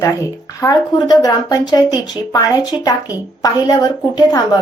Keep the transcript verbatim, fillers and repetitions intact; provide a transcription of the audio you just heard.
आहे. हाळखुर्द ग्रामपंचायतीची पाण्याची टाकी पाहिल्यावर कुठे थांबावे?